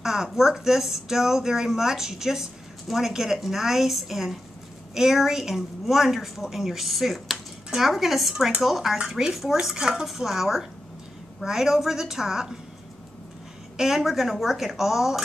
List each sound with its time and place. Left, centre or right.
0.0 s a woman's voice: centre
13.7 s a woman's voice: centre